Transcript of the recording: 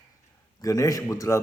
Ganesh Mudra.